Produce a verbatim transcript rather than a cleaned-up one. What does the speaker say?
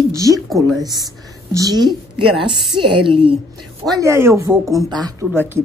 Ridículas de Graciele. Olha, eu vou contar tudo aqui.